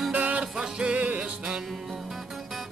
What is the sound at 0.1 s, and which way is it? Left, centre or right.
Music, right.